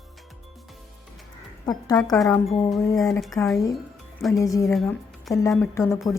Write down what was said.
പട്ട, കറാമ്പൂവ്, ഏലക്കായി, വലിയ ജീരകം ഇതെല്ലാം ഇട്ടൊന്ന്.